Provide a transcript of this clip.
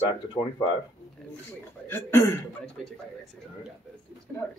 Back to 25. Wait, my next paycheck's like 600. Got this.